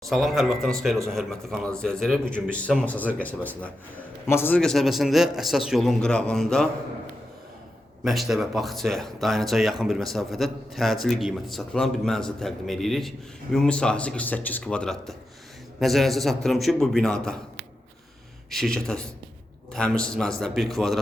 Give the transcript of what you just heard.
Salam, hər vaxtınız xeyir olsun, hörmətli kanal izləyiciləri. Bu gün biz sizə Masazır qəsəbəsində. Masazır qəsəbəsində əsas yolun qırağında məktəbə, bağçaya, dayanacağa yaxın bir məsafədə təcili qiymətə satılan bir mənzil təqdim edirik. Ümumi sahəsi 48 kvadratdır. Nəzərinizə çatdırım ki, bu binada şirkətə təmirsiz mənzillər 1 kvadrat.